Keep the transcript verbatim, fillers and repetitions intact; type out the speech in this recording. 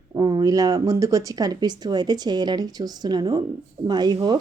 ఇలా ముందుకొచ్చి కనిపిస్తూ అయితే చేయాలని చూస్తున్నాను. I hope.